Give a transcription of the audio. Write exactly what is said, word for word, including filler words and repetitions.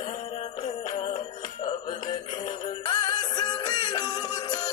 अब देखे।